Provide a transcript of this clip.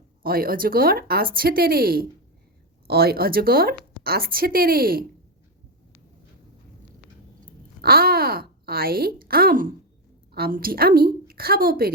অয় অজগর আসছে তেরে, অয় অজগর আসছে তেরে। আ, আয়ে আম, আমটি আমি খাবো পেরে।